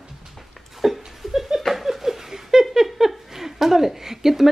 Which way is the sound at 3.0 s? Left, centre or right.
Centre.